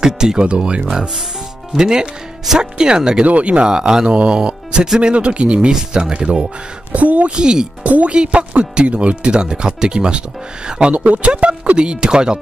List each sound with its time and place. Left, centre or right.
0.0 s speech: centre
3.3 s speech: right
3.6 s speech: centre
6.9 s speech: right
7.3 s speech: right
7.8 s speech: right
10.9 s speech: right